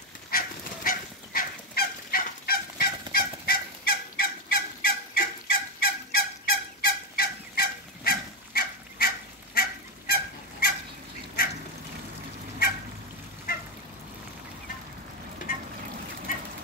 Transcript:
(no speech)